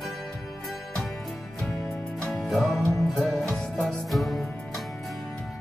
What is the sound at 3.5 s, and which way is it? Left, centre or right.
Music, centre.